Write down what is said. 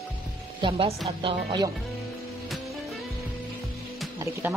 Gambas atau oyong. Mari kita